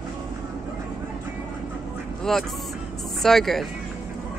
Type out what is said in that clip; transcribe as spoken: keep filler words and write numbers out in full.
Looks so good.